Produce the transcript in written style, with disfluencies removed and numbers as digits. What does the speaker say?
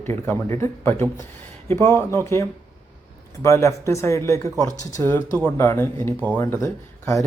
എടുക്കാൻ വേണ്ടിയിട്ട് പറ്റും. ഇപ്പോൾ നോക്കിയേ, ഇപ്പോൾ ലെഫ്റ്റ് സൈഡിലേക്ക് കുറച്ച് ചേർത്തുകൊണ്ടാണ് ഇനി പോകേണ്ടത്. കാര്യം.